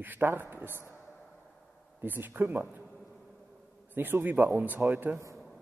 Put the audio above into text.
Die stark ist, die sich kümmert. Ist nicht so wie bei uns heute.